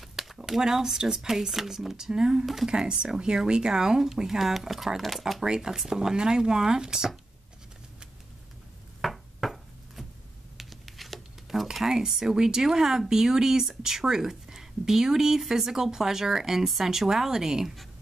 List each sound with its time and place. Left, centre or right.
0.0 s speech: centre
5.4 s speech: centre
9.0 s a sound: centre
11.7 s speech: centre